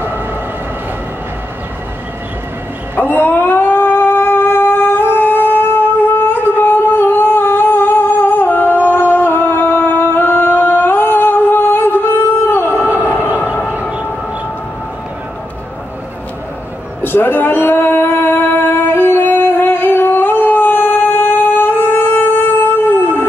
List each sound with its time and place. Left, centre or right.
0.0 s vehicle: right
3.0 s howl: left
17.0 s a sound: left